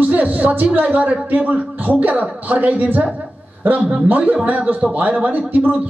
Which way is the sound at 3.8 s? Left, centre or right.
Centre.